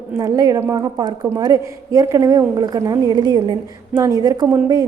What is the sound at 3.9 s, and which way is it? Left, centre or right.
Speech, right.